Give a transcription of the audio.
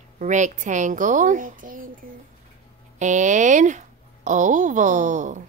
Rectangle. Rectangle. And oval.